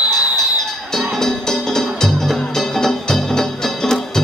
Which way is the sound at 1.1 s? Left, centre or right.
Centre.